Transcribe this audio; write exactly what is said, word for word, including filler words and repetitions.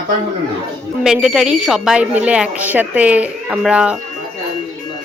Mandatory, সবাই মিলে একসাথে আমরা।